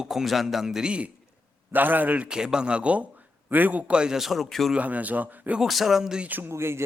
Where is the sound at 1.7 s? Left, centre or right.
Right.